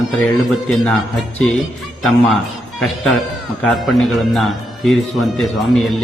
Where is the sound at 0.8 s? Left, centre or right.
Centre.